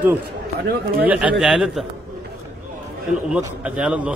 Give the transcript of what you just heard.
Iyo cadaaladda in ummad cadaalad loo.